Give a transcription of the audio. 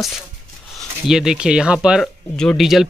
ये देखिए यहाँ पर जो डीजल।